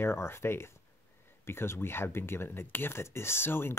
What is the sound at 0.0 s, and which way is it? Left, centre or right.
Speech, left.